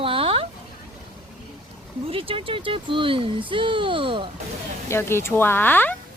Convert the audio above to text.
물이 쫄쫄쫄 분수. 여기 좋아.